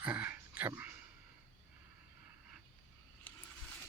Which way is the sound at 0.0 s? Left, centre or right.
Centre.